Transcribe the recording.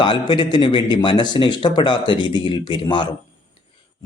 താല്പര്യത്തിനു വേണ്ടി മനസ്സിനെ ഇഷ്ടപ്പെടാത്ത രീതിയിൽ പെരുമാറും.